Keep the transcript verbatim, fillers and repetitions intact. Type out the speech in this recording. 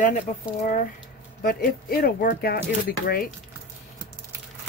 Done it before, but if it'll work out, it'll be great.